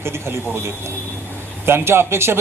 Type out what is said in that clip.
कधी खाली पडू देत नाही. त्यांच्या अपेक्षा.